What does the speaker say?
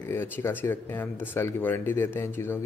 अच्छी खासी रखते हैं हम, 10 साल की वारंटी देते हैं इन चीज़ों की।